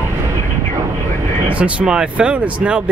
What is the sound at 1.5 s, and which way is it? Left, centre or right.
Speech, right.